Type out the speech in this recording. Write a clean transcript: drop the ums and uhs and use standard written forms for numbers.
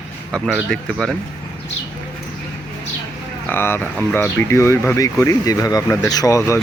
আপনারা দেখতে পারেন। আর আমরা ভিডিও ওইভাবেই করি যেভাবে আপনাদের সহজ হয়।